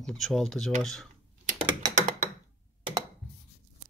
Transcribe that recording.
Çoğaltıcı var.